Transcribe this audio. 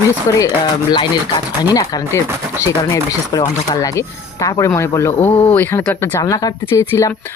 বিশেষ করে লাইনের কাজ হয়নি না কারেন্টের, সেই কারণে বিশেষ করে অন্ধকার লাগে। তারপরে মনে পড়লো, ও এখানে তো একটা জানলা কাটতে চেয়েছিলাম।